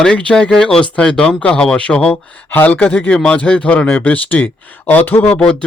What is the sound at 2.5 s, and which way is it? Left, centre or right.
Speech, left.